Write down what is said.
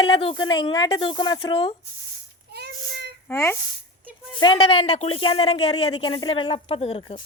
അല്ല തൂക്കുന്ന, എങ്ങാട്ട് തൂക്കും അസ്രു? വേണ്ട വേണ്ട, കുളിക്കാൻ നേരം കയറിയാൽ മതി. കിണറ്റിലെ വെള്ളം അപ്പം തീർക്കും.